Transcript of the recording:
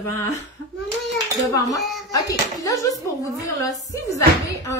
Devant moi. OK, puis là, juste pour vous dire, là, si vous avez un